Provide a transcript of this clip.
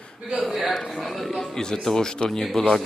Из-за того, что у них была